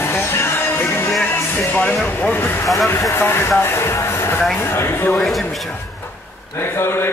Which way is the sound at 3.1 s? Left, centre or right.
Left.